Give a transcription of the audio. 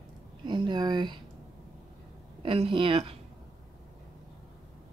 And go in here.